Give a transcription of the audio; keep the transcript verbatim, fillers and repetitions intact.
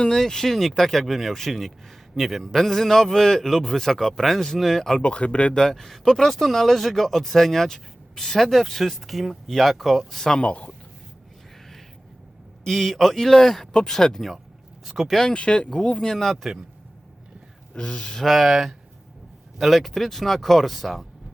Silnik, tak jakby miał silnik, nie wiem, benzynowy lub wysokoprężny albo hybrydę. Po prostu należy go oceniać przede wszystkim jako samochód. I o ile poprzednio skupiałem się głównie na tym, że elektryczna Corsa